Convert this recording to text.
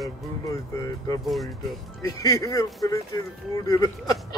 Bruno is the turbo eater. He will finish his food. You know.